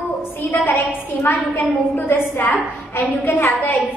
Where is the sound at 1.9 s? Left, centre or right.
Left.